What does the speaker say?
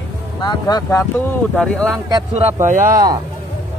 Naga Gatu dari Langket Surabaya.